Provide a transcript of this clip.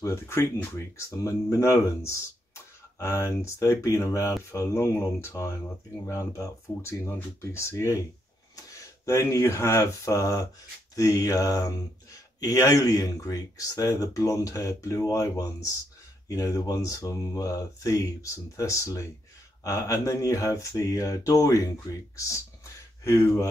Were the Cretan Greeks, the Minoans, and they've been around for a long, long time, I think around about 1400 BCE. Then you have the Aeolian Greeks. They're the blonde-haired, blue-eye ones, you know, the ones from Thebes and Thessaly. And then you have the Dorian Greeks, who